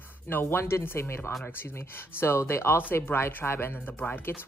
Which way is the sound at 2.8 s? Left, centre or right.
Left.